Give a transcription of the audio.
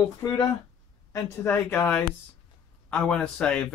Pluda, and today, guys, I want to say a